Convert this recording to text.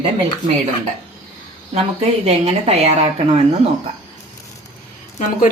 Milk മെയ്ഡുണ്ട്. നമുക്ക് ഇതെങ്ങനെ തയ്യാറാക്കണമെന്ന് നോക്കാം. നമുക്കൊരു